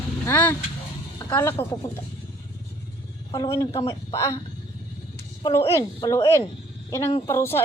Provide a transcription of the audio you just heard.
Ha? Akala ko pupunta. Paluin ng kamay, paa. Paluin, paluin. Yan ang parusa.